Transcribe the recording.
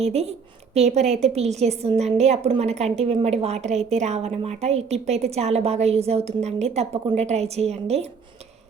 ఇది పేపర్ అయితే పీల్చేస్తుందండి. అప్పుడు మన కంటి వెంబడి వాటర్ అయితే రావన్నమాట. ఈ టిప్ అయితే చాలా బాగా యూజ్ అవుతుందండి, తప్పకుండా ట్రై చేయండి.